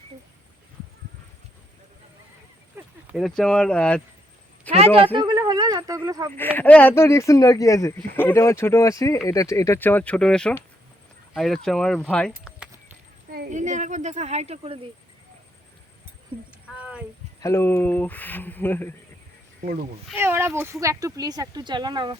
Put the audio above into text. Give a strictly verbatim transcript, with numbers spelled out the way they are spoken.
এটা হচ্ছে আমার আহ, ছোট হ্যাঁ, মাসি। যতগুলো হলো যতগুলো সবগুলো। আরে এত রিয়েকশন নেওয়ার কি আছে? এটা আমার ছোট মাসি, এটা হচ্ছে- এটা হচ্ছে আমার ছোট মেশো, আর এটা হচ্ছে আমার ভাই। একবার দেখা, হাইটা করে দিই। হ্যালো। এ ওরা বসুক একটু, প্লিজ একটু চলো না।